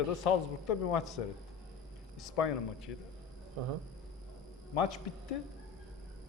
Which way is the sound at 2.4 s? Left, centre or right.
Left.